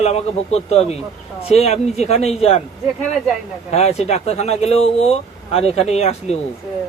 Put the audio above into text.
আমাকে ভোগ করতে হবে। সে আপনি যেখানেই যান, যেখানে যাই না কেন। হ্যাঁ, সে ডাক্তারখানা গেলেও ও, আর এখানে আসলেও। সে।